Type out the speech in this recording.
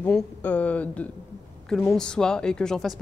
Bon que le monde soit et que j'en fasse.